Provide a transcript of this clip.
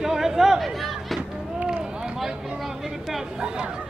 Go, heads up. All right, Mike, come around a little bit faster.